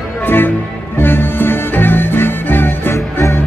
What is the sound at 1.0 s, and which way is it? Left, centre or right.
Music, left.